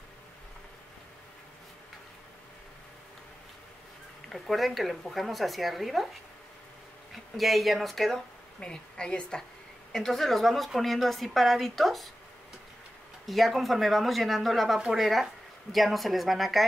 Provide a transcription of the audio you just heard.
Recuerden que lo empujamos hacia arriba y ahí ya nos quedó. Miren, ahí está. Entonces los vamos poniendo así paraditos y ya conforme vamos llenando la vaporera ya no se les van a caer.